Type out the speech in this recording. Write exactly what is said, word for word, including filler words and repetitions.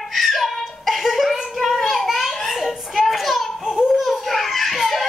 Scared. Scared. Scared. Oh, scared.